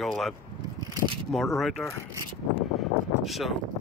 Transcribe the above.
All that mortar out there. So.